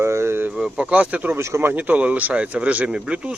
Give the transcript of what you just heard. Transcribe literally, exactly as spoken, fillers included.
Покласти трубочку, магнітола лишається в режимі Bluetooth.